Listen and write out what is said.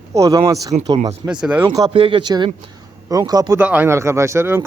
O zaman sıkıntı olmaz. Mesela ön kapıya geçelim. Ön kapı da aynı arkadaşlar. Ön